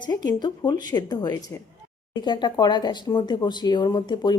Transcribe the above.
কিন্তু ফুল সেদ্ধ হয়েছে। এদিকে একটা কড়া গ্যাসের মধ্যে বসিয়ে ওর মধ্যে।